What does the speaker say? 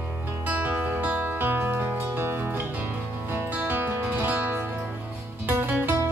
(no speech)